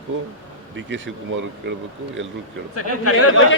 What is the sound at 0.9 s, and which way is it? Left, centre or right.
Speech, right.